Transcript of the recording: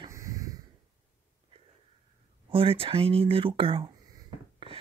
What a tiny little girl.